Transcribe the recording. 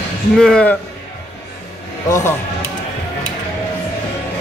Nee. Oh.